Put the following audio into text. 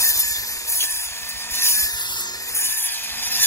(no speech)